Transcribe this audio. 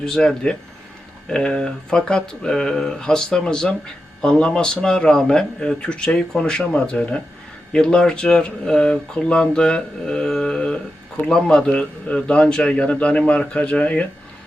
Düzeldi. Fakat hastamızın anlamasına rağmen Türkçeyi konuşamadığını, yıllarca kullanmadığı Danca yani Danimarkacayı.